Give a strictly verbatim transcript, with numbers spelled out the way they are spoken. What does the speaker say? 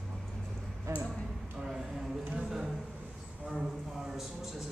Uh, Okay. All right, and we have uh, our our sources.